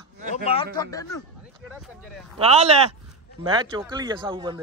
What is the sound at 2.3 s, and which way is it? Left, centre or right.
Speech, centre.